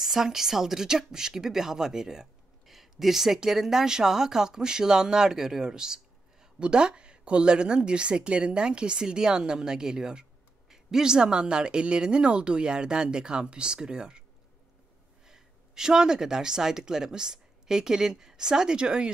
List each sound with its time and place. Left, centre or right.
0.0 s speech: centre
2.6 s a sound: centre
3.4 s a woman's voice: centre; by 14.2 s right
15.2 s a woman's voice: centre